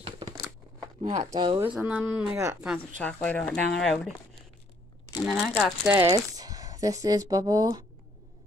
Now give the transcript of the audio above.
I got those, and then I got found some chalk later on down the road. And then I got this. This is Bubble.